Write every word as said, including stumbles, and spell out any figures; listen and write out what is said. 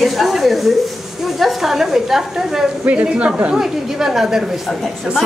Two whistles. You just allow it. After a minute Wait, it's not done. or two, it will give another whistle. Okay, so my.